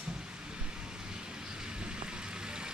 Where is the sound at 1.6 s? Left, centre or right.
Right.